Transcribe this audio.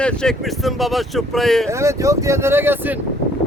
Çekmişsin baba çuprayı. Evet, yok diyenlere gelsin.